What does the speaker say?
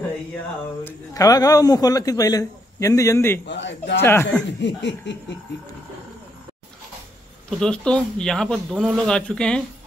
खावा खावा, मुंह खोल के पहले जल्दी जल्दी। अच्छा। तो दोस्तों यहाँ पर दोनों लोग आ चुके हैं।